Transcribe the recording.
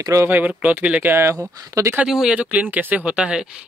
Microfibre cloth भी लेके आया हूँ। तो दिखा दी हूँ ये जो क्लीन कैसे होता है।